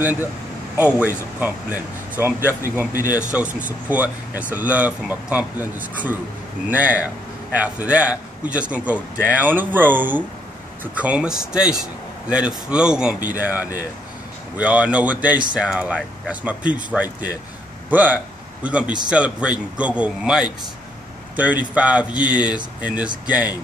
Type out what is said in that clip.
Blender, always a Pump Blender. So I'm definitely gonna be there to show some support and some love for my Pump Blenders crew. Now, after that, we just gonna go down the road to Coma Station. Let It Flow gonna be down there. We all know what they sound like. That's my peeps right there. But we're gonna be celebrating Go-Go Mike's 35 years in this game.